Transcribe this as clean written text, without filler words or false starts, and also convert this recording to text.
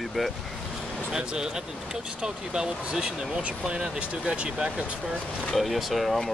Be back. Have the coaches talked to you about what position they want you playing at? They still got you backup spur? Yes, sir. I'm a